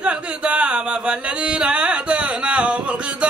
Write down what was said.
الكتاب فالذين آتيناهم الكتاب.